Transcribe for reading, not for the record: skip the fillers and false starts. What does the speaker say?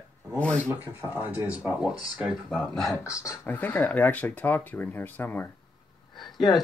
I'm always looking for ideas about what to scope about next. I think I actually talked to you in here somewhere. Yeah,